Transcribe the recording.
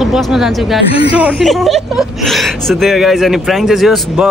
बसमा जान्छु, गाडी पनि चढ्दिनँ। सो त्यही हो गाइज, अनि प्र्याङ्क चाहिँ जे होस्।